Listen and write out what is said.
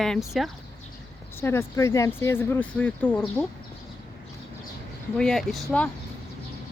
Ще раз пройдемося, я заберу свою торбу, бо я йшла.